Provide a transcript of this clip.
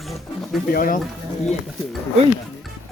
ดูเฟี้ยวเนาะ เฮ้ย